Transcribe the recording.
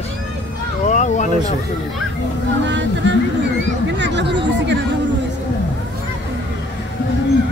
ও, 1.5 minute. না, তারা।